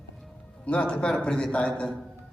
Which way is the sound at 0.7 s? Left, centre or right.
Centre.